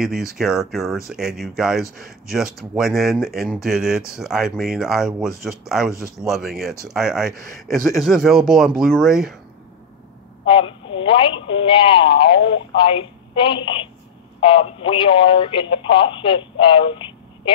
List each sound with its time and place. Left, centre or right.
0.0 s speech: centre
10.4 s a woman's voice: left